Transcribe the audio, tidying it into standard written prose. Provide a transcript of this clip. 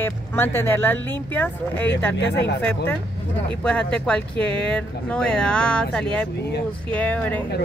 Mantenerlas limpias, evitar que se infecten y pues ante cualquier novedad, salida de pus, fiebre.